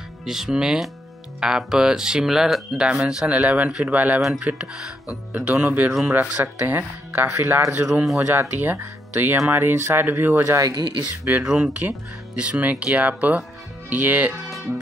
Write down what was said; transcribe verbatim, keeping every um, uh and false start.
जिसमें आप similar dimension eleven feet by eleven feet दोनों बेडरूम रख सकते हैं। काफ़ी लार्ज रूम हो जाती है। तो ये हमारी इनसाइड व्यू हो जाएगी इस बेडरूम की, जिसमें कि आप ये।